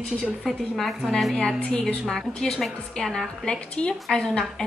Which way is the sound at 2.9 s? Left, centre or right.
Centre.